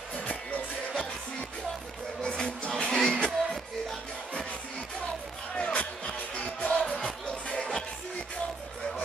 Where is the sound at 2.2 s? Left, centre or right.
Left.